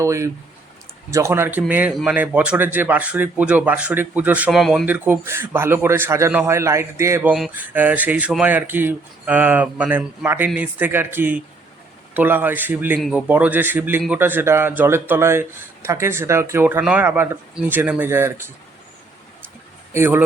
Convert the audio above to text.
ওই যখন আর কি মানে বছরের যে বাৎসরিক পুজো, বাৎসরিক পুজোর সময় মন্দির খুব ভালো করে সাজানো হয় লাইট দিয়ে এবং সেই সময় আর কি মানে মাটির নিচ থেকে আর কি তোলা হয় শিবলিঙ্গ। বড় যে শিবলিঙ্গটা সেটা জলের তলায় থাকে, সেটাকে ওঠানো হয়, আবার নিচে নেমে যায় আর কি। এই হলো।